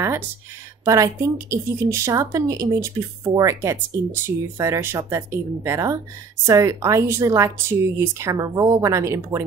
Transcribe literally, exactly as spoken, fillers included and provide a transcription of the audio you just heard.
But I think if you can sharpen your image before it gets into Photoshop, that's even better. So I usually like to use Camera Raw when I'm importing.